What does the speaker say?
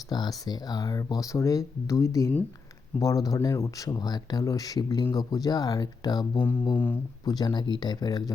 আছে। আর বছরে 2 দিন বড় ধরনের উৎসব হয়, একটা হলো শিবলিঙ্গ পূজা আর একটা বুম বুম পূজা নাকি টাইপের একজন।